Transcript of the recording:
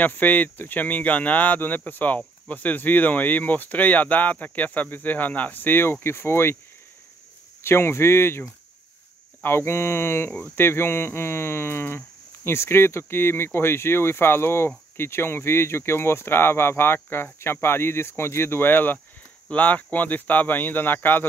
Tinha me enganado, né, pessoal? Vocês viram aí, mostrei a data que essa bezerra nasceu, que foi. Tinha um vídeo, teve um inscrito que me corrigiu e falou que tinha um vídeo que eu mostrava a vaca tinha parido e escondido ela lá quando estava ainda na casa.